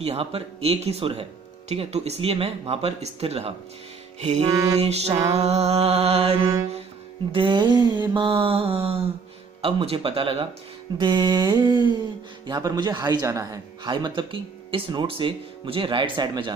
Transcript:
यहाँ पर एक ही सुर है, ठीक है, तो इसलिए मैं वहां पर स्थिर रहा। हे शारदे माँ, अब मुझे पता लगा दे, यहाँ पर मुझे हाई जाना है। हाई मतलब कि इस नोट से मुझे राइट साइड में जाना।